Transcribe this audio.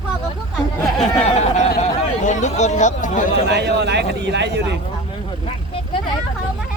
พ่อก็คือกัน โดนทุกคนครับ หลายหลายคดีหลายอยู่ดิ เฮ็ดเขามา